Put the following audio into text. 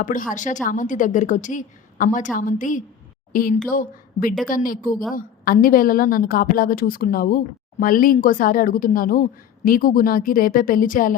అప్పుడు హర్ష చామంతి దగ్గరికి వచ్చి, అమ్మ చామంతి, ఈ ఇంట్లో బిడ్డ కన్నా ఎక్కువగా అన్ని వేళలా నన్ను కాపలాగా చూసుకున్నావు. మళ్ళీ ఇంకోసారి అడుగుతున్నాను, నీకు గుణాకి రేపే పెళ్లి చేయాలి.